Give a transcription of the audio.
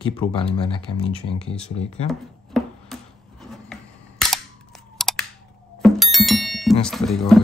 Kipróbálni, mert nekem nincs ilyen készülékem. Ezt pedig, ahogy